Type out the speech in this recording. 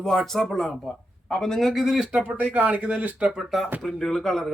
വാട്സാപ്പുള്ളതാണ്. അപ്പൊ നിങ്ങൾക്ക് ഇതിൽ ഇഷ്ടപ്പെട്ട, ഈ കാണിക്കുന്നതിൽ ഇഷ്ടപ്പെട്ട പ്രിന്റുകൾ, കളറുകൾ.